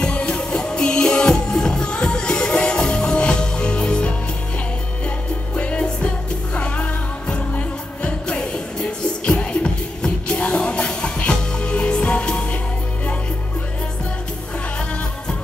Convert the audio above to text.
At the end, heavy is the head that wears the crown. Don't let the greatness drag you down. Heavy is the head that wears the crown.